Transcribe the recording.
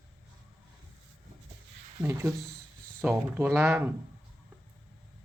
ในชุด 2 ตัวล่าง